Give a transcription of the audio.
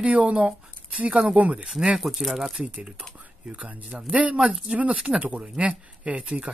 用の追加のゴムですね。こちらがついているという感じなんで、まあ、自分の好きなところにね、追加。